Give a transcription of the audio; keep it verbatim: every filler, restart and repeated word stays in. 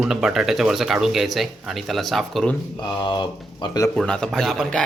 पूर्ण बटाट्याच्या वरचं काढून घ्यायचं आहे आणि त्याला साफ करून अं, आपल्याला पूर्ण आता भाजी. आपण काय.